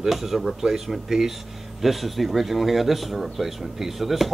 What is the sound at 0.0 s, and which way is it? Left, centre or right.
Speech, centre.